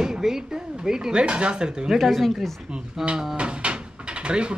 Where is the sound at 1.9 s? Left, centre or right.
Centre.